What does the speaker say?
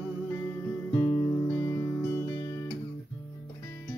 (no speech)